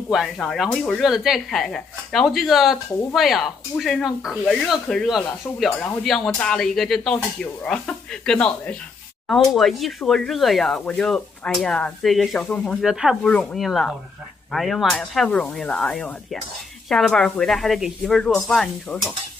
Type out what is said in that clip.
关上，然后一会儿热了再开开。然后这个头发呀，呼身上可热可热了，受不了，然后就让我扎了一个这道士揪啊，搁脑袋上。然后我一说热呀，我就哎呀，这个小宋同学太不容易了，哎呀妈呀，太不容易了！哎呦我天，下了班回来还得给媳妇儿做饭，你瞅瞅。